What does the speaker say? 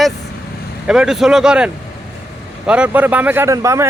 এবার একটু স্লো করেন, করার পরে বামে কাটেন, বামে।